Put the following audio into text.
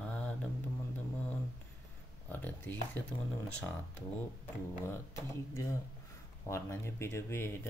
Adam teman-teman. Ada tiga teman-teman, 1, 2, 3. Warnanya beda-beda.